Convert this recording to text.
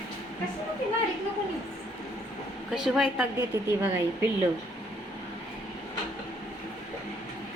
कशाला ते बारीक नको नेऊ. कशी वैताग देते ती बघा ही पिल्ल.